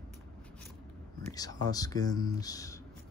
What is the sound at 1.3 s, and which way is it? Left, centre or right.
Speech, centre.